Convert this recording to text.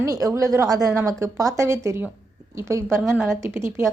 எவ்வளோ தூரம் அதை நமக்கு பார்த்தாவே தெரியும். இப்போ பாருங்கள், நல்லா திப்பி திப்பியாக.